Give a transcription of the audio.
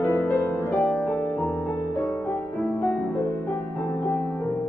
(no speech)